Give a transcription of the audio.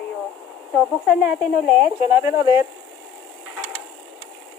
So, buksan natin ulit. Buksan natin ulit.